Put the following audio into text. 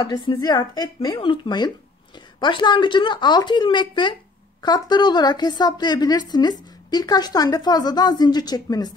Adresini ziyaret etmeyi unutmayın. Başlangıcını 6 ilmek ve katları olarak hesaplayabilirsiniz. Birkaç tane de fazladan zincir çekmeniz.